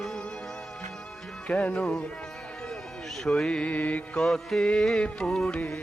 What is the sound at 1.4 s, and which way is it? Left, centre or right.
Music, centre.